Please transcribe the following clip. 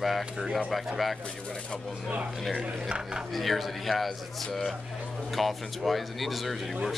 Back, or not back to back, but you win a couple in the years that he has. It's confidence-wise, and he deserves it. He works.